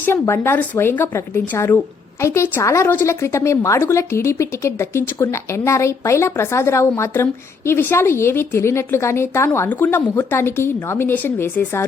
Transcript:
విషయం బండారు స్వయంగా ప్రకటించారు. అయితే చాలా రోజుల క్రితమే మాడుగుల టీడీపీ టికెట్ దక్కించుకున్న ఎన్ఆర్ఐ పైలా ప్రసాదరావు మాత్రం ఈ విషయాలు ఏవీ తెలియనట్లుగానే తాను అనుకున్న ముహూర్తానికి నామినేషన్ వేసేశారు.